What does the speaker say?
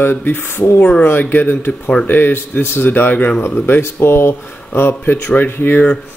Before I get into part A, this is a diagram of the baseball pitch right here.